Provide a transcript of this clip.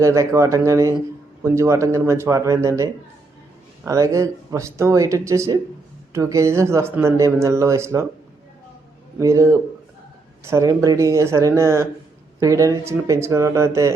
రెక్క వాటం కానీ పుంజు వాటం కానీ మంచి వాటం అయిందండి. అలాగే ప్రస్తుతం వెయిట్ వచ్చేసి 2 kgs వస్తుందండి 8 నెలల వయసులో. మీరు సరైన బ్రీడింగ్, సరైన ఫీడ్ అనేది ఇచ్చి పెంచుకున్నట్టయితే.